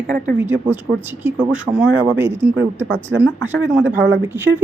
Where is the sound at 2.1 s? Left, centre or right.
Right.